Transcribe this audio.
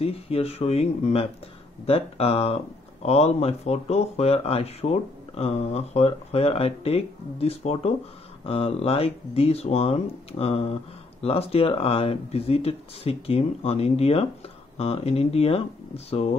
See here showing map that all my photo where I showed, where I take this photo, like this one. Last year I visited Sikkim on India, in India. So.